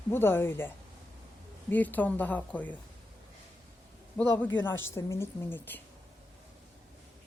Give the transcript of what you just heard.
Bu da öyle. Bir ton daha koyu. Bu da bugün açtı minik minik.